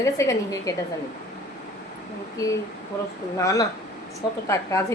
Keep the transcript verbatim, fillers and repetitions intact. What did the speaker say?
গেছে কেন হে কেটা জানি কি খরচ? না না, সততা কাজ।